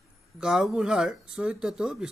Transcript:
গাঁওবুঢ়াৰ চৰিত্ৰটো।